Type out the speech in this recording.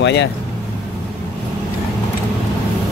Semuanya.